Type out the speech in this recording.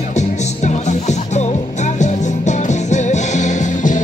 Started to float. I heard somebody say.